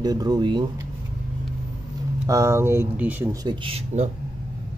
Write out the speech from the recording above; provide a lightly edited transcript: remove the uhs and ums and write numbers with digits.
Drawing ang ignition switch, no?